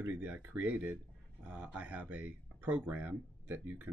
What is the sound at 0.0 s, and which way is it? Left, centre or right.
Speech, right.